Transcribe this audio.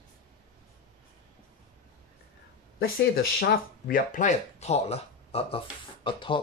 Let's say the shaft, we apply a torque,